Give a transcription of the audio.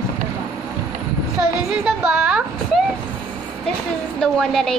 So this is the box. This is the one that I